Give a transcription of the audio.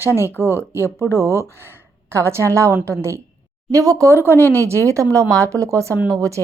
నీకు ఎప్పుడూ కవచంలా ఉంటుంది. నువ్వు కోరుకునే నీ జీవితంలో మార్పుల కోసం నువ్వు.